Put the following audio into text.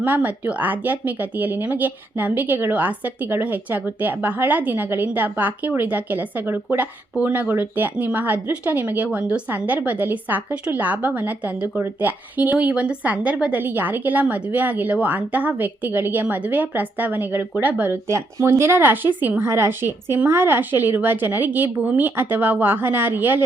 ಮತ್ತು ಆಧ್ಯಾತ್ಮಿಕತೆಯಲ್ಲಿ ನಿಮಗೆ ನಂಬಿಕೆಗಳು, ಆಸಕ್ತಿಗಳು ಹೆಚ್ಚಾಗುತ್ತೆ. ಬಹಳ ದಿನಗಳಿಂದ ಬಾಕಿ ಉಳಿದ ಕೆಲಸಗಳು ಕೂಡ ಪೂರ್ಣಗೊಳ್ಳುತ್ತೆ. ನಿಮ್ಮ ಅದೃಷ್ಟ ನಿಮಗೆ ಒಂದು ಸಂದರ್ಭದಲ್ಲಿ ಸಾಕಷ್ಟು ಲಾಭವನ್ನು ತಂದುಕೊಡುತ್ತೆ. ಇನ್ನು ಈ ಒಂದು ಸಂದರ್ಭದಲ್ಲಿ ಯಾರಿಗೆಲ್ಲ ಮದುವೆ ಆಗಿಲ್ಲವೋ ಅಂತಹ ವ್ಯಕ್ತಿಗಳಿಗೆ ಮದುವೆಯ ಪ್ರಸ್ತಾವನೆಗಳು ಕೂಡ ಬರುತ್ತೆ. ಮುಂದಿನ ರಾಶಿ ಸಿಂಹರಾಶಿ. ಸಿಂಹರಾಶಿಯಲ್ಲಿರುವ ಜನರಿಗೆ ಭೂಮಿ ಅಥವಾ ವಾಹನ, ರಿಯಲ್